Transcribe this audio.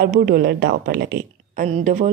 अरबों डॉलर दांव पर लगे।